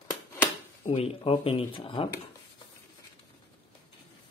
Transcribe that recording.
We open it up.